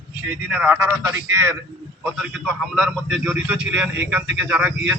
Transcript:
সেই দিনের 18 তারিখের অতর্কিত হামলার মধ্যে জড়িত ছিলেন। এইখান থেকে যারা গিয়ে।